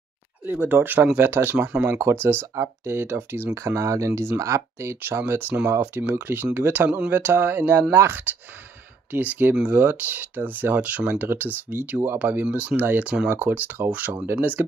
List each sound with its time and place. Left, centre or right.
0.5 s speech: right
3.5 s speech: right
9.1 s speech: right
11.1 s speech: right